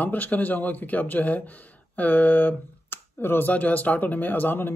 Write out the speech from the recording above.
Brush करने जाऊँगा क्योंकि अब जो है रोज़ा जो है स्टार्ट होने में, अजान होने में।